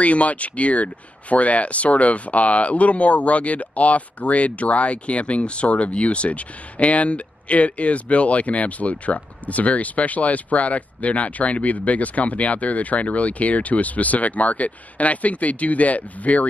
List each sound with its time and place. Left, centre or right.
0.0 s speech: left